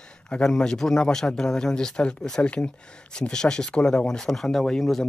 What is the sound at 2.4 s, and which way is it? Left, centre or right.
Speech, left.